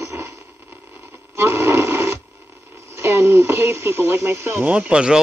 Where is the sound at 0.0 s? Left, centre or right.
Right.